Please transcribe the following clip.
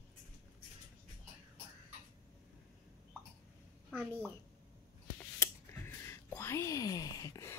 Mommy. Quiet.